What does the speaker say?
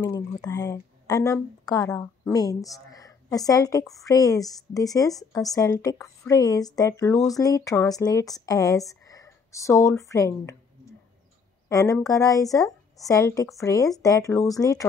Meaning होता है। Anam Cara means a Celtic phrase. This is a Celtic phrase that loosely translates as soul friend. Anam Cara is a Celtic phrase that loosely